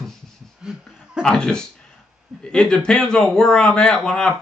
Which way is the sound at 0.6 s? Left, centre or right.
Centre.